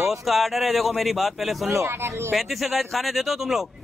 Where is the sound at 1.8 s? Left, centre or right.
Right.